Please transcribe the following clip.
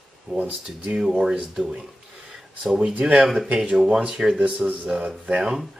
wants to do or is doing. So we do have the Page of Wands here. This is them.